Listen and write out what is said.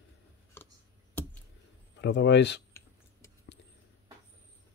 But otherwise,